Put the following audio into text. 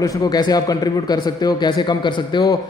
को कैसे आप कंट्रीब्यूट कर सकते हो, कैसे कम कर सकते हो।